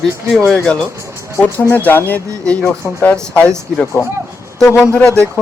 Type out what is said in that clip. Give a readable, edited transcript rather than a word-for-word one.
বিক্রি হয়ে গেল। প্রথমে জানিয়ে দিই এই রসুনটার সাইজ কীরকম। তো বন্ধুরা দেখুন।